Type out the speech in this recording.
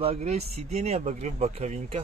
Обогрев сиденья, обогрев боковинка.